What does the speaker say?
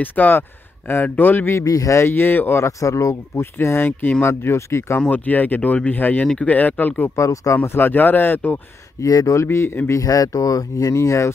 इसका डोल्बी भी है ये, और अक्सर लोग पूछते हैं कीमत जो उसकी कम होती है कि डोल्बी है यानी, क्योंकि एयरटेल के ऊपर उसका मसला जा रहा है तो ये डोल्बी भी है तो ये नहीं है।